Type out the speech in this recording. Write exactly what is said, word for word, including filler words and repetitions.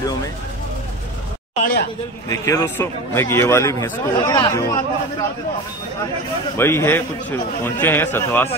Video में। देखिए दोस्तों, मैं ये वाली भैंस को जो वही है, कुछ पहुंचे हैं सतवास।